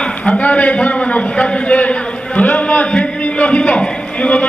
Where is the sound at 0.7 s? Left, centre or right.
Centre.